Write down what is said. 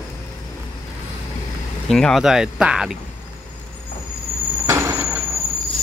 停靠在大里。